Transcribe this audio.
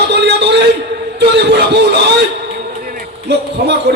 তুলিয়া ধরিম, যদি মোর ভুল হয়, মোক ক্ষমা করি।